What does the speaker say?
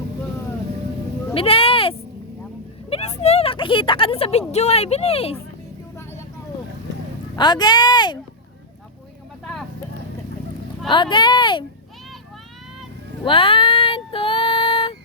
Bilis! Bilis na! Nakikita ka na sa video ay. Bilis! Okay! Okay! One, two.